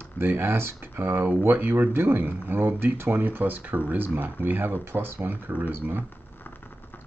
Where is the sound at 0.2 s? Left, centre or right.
Right.